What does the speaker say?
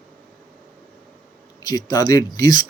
যে তাদের।